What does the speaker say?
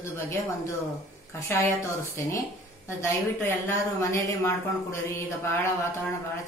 ಬಗ್ಗೆ ಒಂದು ಕಷಾಯ ತೋರಿಸ್ತೀನಿ. ದಯವಿಟ್ಟು ಎಲ್ಲರೂ ಮನೆಯಲ್ಲಿ ಮಾಡ್ಕೊಂಡು ಕುಡೀರಿ. ಈಗ ಬಹಳ ವಾತಾವರಣ ಬಹಳ.